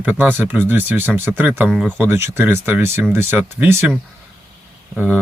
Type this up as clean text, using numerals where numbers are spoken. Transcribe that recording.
15 плюс 283, там виходить 488.